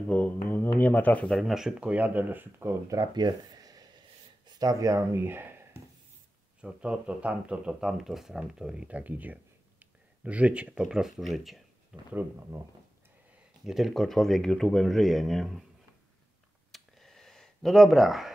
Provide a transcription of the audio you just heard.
Bo no nie ma czasu, tak na szybko jadę, na szybko drapię, stawiam i to, to, to, tamto, to, tamto, sramto i tak idzie. Życie, po prostu życie. No trudno, no. Nie tylko człowiek YouTube'em żyje, nie? No dobra.